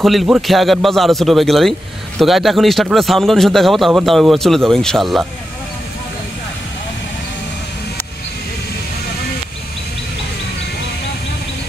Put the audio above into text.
খলিলপুর খেয়াঘাট বাজার ছোটো bike gallery. তো গাড়িটা এখন স্টার্ট করে সাউন্ড কন্ডিশন দেখাবো, তারপর দামে চলে যাবো ইনশাআল্লাহ।